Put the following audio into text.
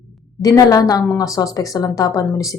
Dinala na ang mga sospek sa Lantapan Municipal.